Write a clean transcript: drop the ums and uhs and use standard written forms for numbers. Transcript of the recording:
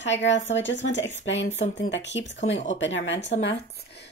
Hi girls, so I just want to explain something that keeps coming up in our mental maths.